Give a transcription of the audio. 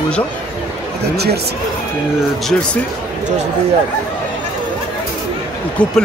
هذا الجيرسي. الجيرسي. الدجاج البياض. ال couple.